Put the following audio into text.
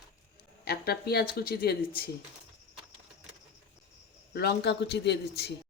একটা পেঁয়াজ কুচি দিয়ে দিচ্ছি, লঙ্কা কুচি দিয়ে দিচ্ছি।